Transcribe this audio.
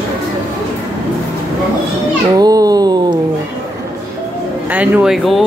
Oh. And we go.